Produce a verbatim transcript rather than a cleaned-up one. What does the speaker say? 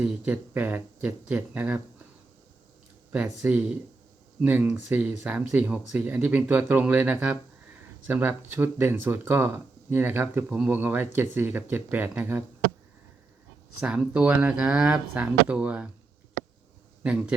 เจ็ด แปด เจ็ด เจ็ด นะครับ แปด สี่ หนึ่ง สี่ สาม สี่ หก สี่ อันนี้เป็นตัวตรงเลยนะครับ สำหรับชุดเด่นสุดก็นี่นะครับที่ผมวงเอาไว้ เจ็ด สี่ กับ เจ็ด แปด นะครับ สามตัวนะครับ สามตัว หนึ่ง เจ็ด